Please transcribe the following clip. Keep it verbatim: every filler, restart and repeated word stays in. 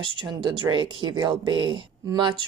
Questioned the Drake, he will be much.